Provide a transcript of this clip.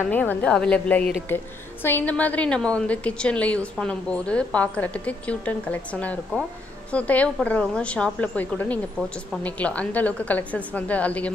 எல்லாமே வந்து அவைலபிளாக இருக்குது. ஸோ இந்த மாதிரி நம்ம வந்து கிச்சனில் யூஸ் பண்ணும்போது பார்க்குறதுக்கு க்யூட் அண்ட் கலெக்ஷனாக இருக்கும். ஸோ தேவைப்படுறவங்க ஷாப்பில் போய் கூட நீங்கள் பர்ச்சேஸ் பண்ணிக்கலாம். அந்தளவுக்கு கலெக்ஷன்ஸ் வந்து அதிகமாக.